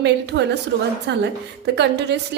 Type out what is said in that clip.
Melt व्हायला सुरुवात झाला आहे. तर कंटिन्युअसली.